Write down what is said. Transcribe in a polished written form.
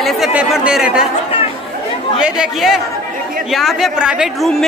पहले से पेपर दे रहे थे। ये देखिए यहाँ पे प्राइवेट रूम में।